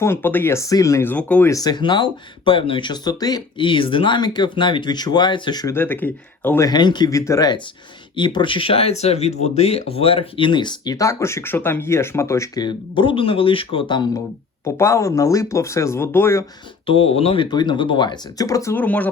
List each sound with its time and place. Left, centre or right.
0.0 s speech: centre
16.8 s speech: left